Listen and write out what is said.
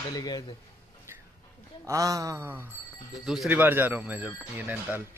पहले गए थे। दूसरी बार जा रहा हूँ मैं जब ये नैनीताल।